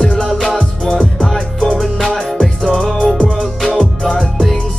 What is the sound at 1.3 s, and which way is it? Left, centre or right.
Music, centre.